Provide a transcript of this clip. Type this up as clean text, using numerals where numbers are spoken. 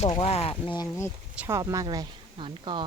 บอกว่าแมงนี่ชอบมากเลยหนอนกอ